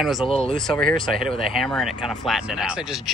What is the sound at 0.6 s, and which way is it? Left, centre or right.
Speech, centre.